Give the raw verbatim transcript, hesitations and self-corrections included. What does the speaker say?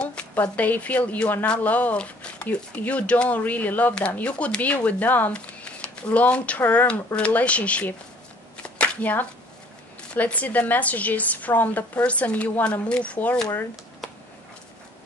But they feel you are not loved. You, you don't really love them. You could be with them long-term relationship. Yeah. Let's see the messages from the person you wanna move forward.